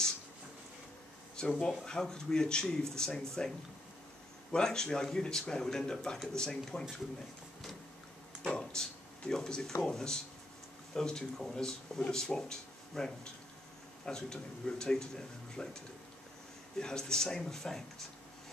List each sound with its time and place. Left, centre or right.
1.4 s speech: centre
8.5 s a sound: centre
9.8 s speech: centre